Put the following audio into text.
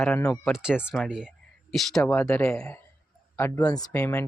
ಕಾರನ್ನು ಪರ್ಚೇಸ್ ಮಾಡಿ. ಇಷ್ಟವಾದರೆ ಅಡ್ವಾನ್ಸ್ ಪೇಮೆಂಟ್.